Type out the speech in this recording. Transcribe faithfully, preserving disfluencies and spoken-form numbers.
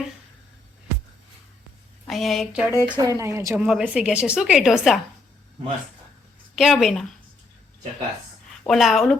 અહીંયા એક ચડે છે અને અહીંયા જમવા બેસી ગયા છે. શું કે ઢોસા? મસ્ત. કેવા બેના? ચકાસ. ઓલા ઓલું.